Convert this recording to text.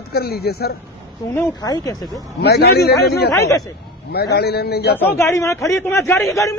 कर लीजिए सर। तूने उठाई कैसे बे? मैं गाड़ी लेने नहीं जाता। उठाई कैसे? मैं गाड़ी लेने नहीं जाता। गाड़ी वहाँ खड़ी है, तुम्हारी गाड़ी।